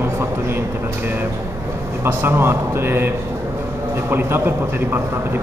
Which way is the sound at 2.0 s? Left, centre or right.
Right.